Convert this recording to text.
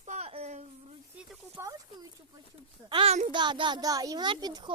В руці таку паличку від чупа-чупса. А, ну да. І вона підходить.